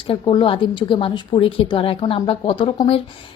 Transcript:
করলো আদিম যুগে মানুষ পুড়ে খেত, আর এখন আমরা কত রকমের।